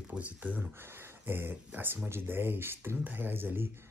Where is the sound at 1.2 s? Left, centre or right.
Right.